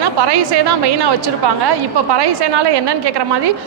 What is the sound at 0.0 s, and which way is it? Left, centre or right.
A woman's voice, right.